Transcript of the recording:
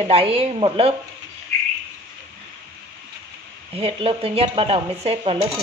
Đáy một lớp. Hết lớp thứ nhất bắt đầu mới xếp vào lớp thứ.